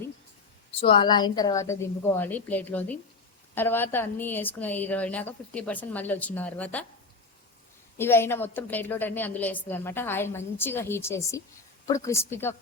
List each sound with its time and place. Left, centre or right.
0.8 s a woman's voice: centre
7.9 s a woman's voice: centre